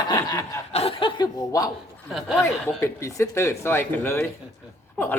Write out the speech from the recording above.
คือบ่เว้า โอ้ย บ่เป็นพรีเซนเตอร์ซอยกันเลย อ